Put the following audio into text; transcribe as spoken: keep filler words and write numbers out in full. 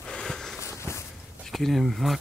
Ich gehe dem mal.